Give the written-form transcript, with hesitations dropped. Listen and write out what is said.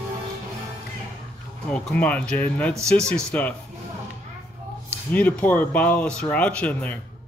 Oh, come on, Jaden. That's sissy stuff. You need to pour a bottle of sriracha in there.